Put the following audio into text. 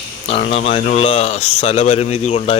കാരണം അതിനുള്ള സ്ഥലപരിമിതി കൊണ്ടായിരിക്കാം.